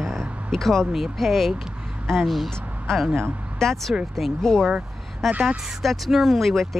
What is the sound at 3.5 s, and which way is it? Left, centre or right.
A woman's voice, centre.